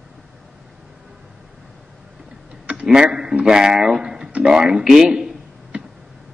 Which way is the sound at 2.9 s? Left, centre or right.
Centre.